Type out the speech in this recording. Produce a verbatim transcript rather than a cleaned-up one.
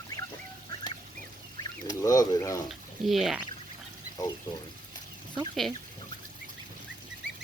They love it, huh? Yeah. Oh, sorry. It's okay.